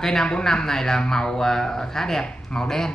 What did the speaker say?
Cây 545 này là màu khá đẹp, màu đen.